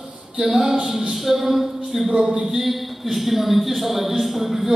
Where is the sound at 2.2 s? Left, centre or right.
Right.